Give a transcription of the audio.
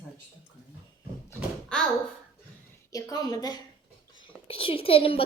Saç такая. Av. Yok olmadı. Küçültelim.